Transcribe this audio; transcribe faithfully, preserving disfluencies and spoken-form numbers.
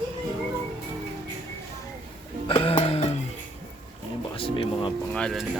Um, ano ba kasi may mga pangalan lang.